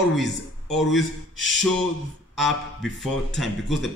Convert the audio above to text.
Always, always show up before time, because the